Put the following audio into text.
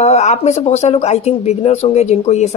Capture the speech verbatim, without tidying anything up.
आप में से बहुत सारे लोग I think beginners होंगे जिनको ये सब।